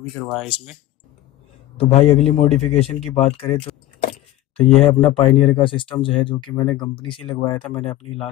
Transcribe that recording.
भी करवाया इसमें। तो भाई अगली मॉडिफिकेशन की बात करें तो यह है अपना पायनियर का सिस्टम जो है, जो कि मैंने कंपनी से लगवाया था। मैंने अपनी।